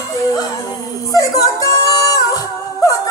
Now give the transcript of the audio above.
是我哥。